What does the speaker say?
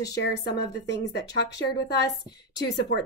To share some of the things that Chuck shared with us to support.